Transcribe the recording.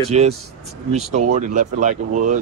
Just restored and left it like it was.